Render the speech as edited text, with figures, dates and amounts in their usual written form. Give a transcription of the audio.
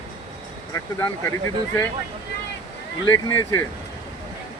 રક્તદાન કરી દીધું છે. ઉલ્લેખનીય છે.